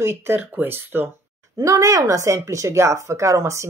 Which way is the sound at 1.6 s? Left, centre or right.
Right.